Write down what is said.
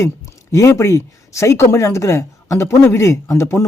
ஏன் இப்படி சைக்கோ மாதிரி நடந்துக்கிற? அந்த பொண்ணை விடு, அந்த பொண்ணு.